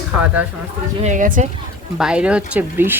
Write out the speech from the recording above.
খাওয়া দাওয়া সমস্ত কিছু হয়ে গেছে। বাইরে হচ্ছে বৃষ্টি।